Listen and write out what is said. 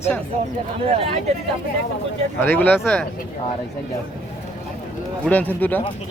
আর এগুলো আছে? আর এই সাইডে আছে। উড়ানছেন দুটা।